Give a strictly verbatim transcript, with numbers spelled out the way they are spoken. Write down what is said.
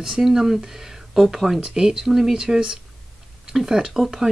I've seen them zero point eight millimeters. In fact, zero point.